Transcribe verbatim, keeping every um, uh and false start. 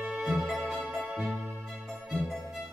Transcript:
(no speech)